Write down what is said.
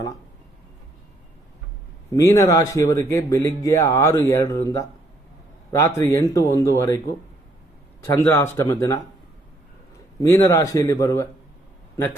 ಮೀನರಾಶಿಯವರಿಗೆ ಬೆಳಿಗ್ಗೆ 6:02ರಿಂದ ರಾತ್ರಿ 8:01ವರೆಗೂ ಚಂದ್ರಾಷ್ಟಮ ದಿನ. ಮೀನರಾಶಿಯಲ್ಲಿ ಬರುವ.